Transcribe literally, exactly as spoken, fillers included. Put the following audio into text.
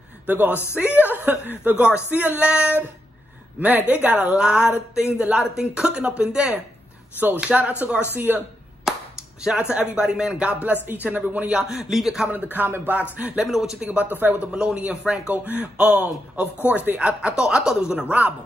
The Garcia, the Garcia lab, man, they got a lot of things, a lot of things cooking up in there. So shout out to Garcia. Shout out to everybody, man. God bless each and every one of y'all. Leave your comment in the comment box. Let me know what you think about the fight with the Moloney and Franco. Um, of course, they I, I thought I thought they was gonna rob him.